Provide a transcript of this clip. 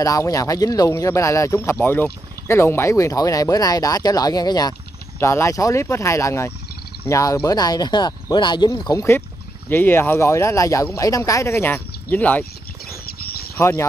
Đau cả nhà phải dính luôn chứ bữa nay là chúng thập bội luôn. Cái luồng 7 huyền thoại này bữa nay đã trở lại nha cả nhà. Là like xóa clip hết hai lần rồi. Nhờ bữa nay dính khủng khiếp. Vậy hồi rồi đó lai giờ cũng 7-8 cái đó cả nhà, dính lại. Hên nhờ.